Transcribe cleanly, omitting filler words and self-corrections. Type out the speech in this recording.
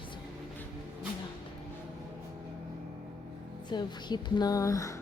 Це вхід на.